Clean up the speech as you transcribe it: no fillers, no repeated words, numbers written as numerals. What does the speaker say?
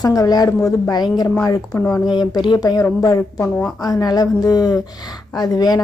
பசங்க விளையாடும்போது பயங்கரமாக அழுக்கு பண்ணுவானுங்க. என் பெரிய பையன் ரொம்ப அழுக்கு பண்ணுவான். அதனால் வந்து அது வேணாம்.